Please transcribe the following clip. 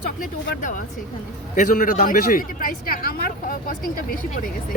Chocolate over দেওয়া আছে এখানে, এই জন্য এটা দাম বেশি। প্রাইসটা আমার কস্টিংটা বেশি পড়ে গেছে।